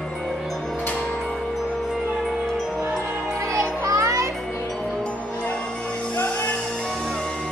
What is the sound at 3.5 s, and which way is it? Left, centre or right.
Music, right.